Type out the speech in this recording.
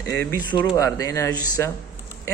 Bir soru vardı Enerjisa.